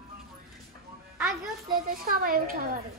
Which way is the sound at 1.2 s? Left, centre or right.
Centre.